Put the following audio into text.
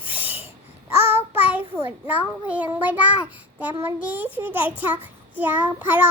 ออกไปฝึกร้องเพลงไม่ได้ แต่มันดีที่แต่เช้ายังพล